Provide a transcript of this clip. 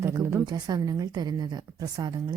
തരുന്നതും പൂജാ സാധനങ്ങൾ തരുന്നത്, പ്രസാദങ്ങൾ.